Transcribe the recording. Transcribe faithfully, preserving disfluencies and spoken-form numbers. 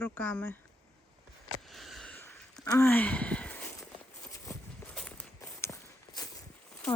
Руками. Ай.